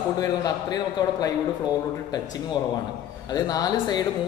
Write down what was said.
Support വരുന്നതുകൊണ്ട് അത്രയും നമുക്ക് അവിടെ പ്ലൈവുഡ് ഫ്ലോറിലോട്ട് ടച്ചിങ് കുറവാണ്. അതായത് നാല് സൈഡ്.